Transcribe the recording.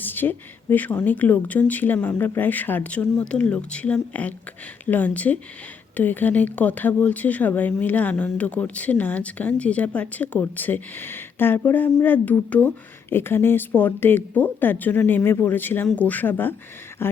এসছে। বেশ অনেক লোকজন ছিলাম আমরা, প্রায় 60 জন মতন লোক ছিলাম এক লঞ্চে। তো এখানে কথা বলছে সবাই মিলে, আনন্দ করছে, নাচ গান যে যা পারছে করছে। তারপরে আমরা দুটো এখানে স্পট দেখব, তার জন্য নেমে পড়েছিলাম গোসাবা। আর।